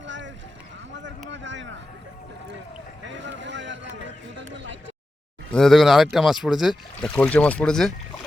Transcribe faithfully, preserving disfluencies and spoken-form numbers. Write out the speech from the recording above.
দেখুন আরেকটা মাছ পড়েছে, একটা খলসে মাছ পড়েছে।